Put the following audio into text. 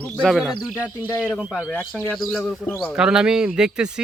যাবে না। দুইটা তিনটা এরকম পারবে, একসঙ্গে এতগুলো গরু কোথাও পাবে না। কারণ আমি দেখতেছি।